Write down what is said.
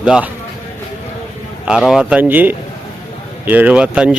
ഇതാ 65 75.